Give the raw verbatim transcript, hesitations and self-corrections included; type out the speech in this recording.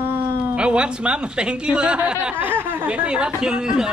Oh, watch, ma'am. Thank you. Ah. Betty, watch yung.